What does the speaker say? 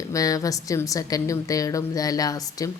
ഫസ്റ്റും സെക്കൻഡും തേർഡും ലാസ്റ്റും.